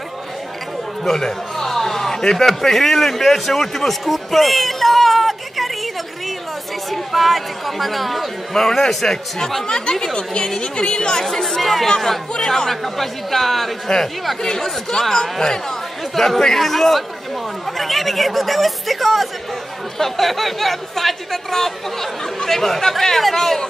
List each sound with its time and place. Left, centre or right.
1.0 s a sound: centre
2.3 s a man's voice: centre
6.9 s a man's voice: centre
8.5 s speech: centre
9.7 s a woman's voice: left
11.5 s speech: centre
12.8 s a man's voice: centre
13.9 s a woman's voice: centre